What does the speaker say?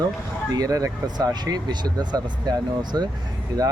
ധീര രക്തസാക്ഷി വിശുദ്ധ സെബസ്ത്യാനോസ്. ഇതാ.